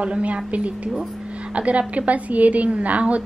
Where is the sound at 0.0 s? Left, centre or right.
Right.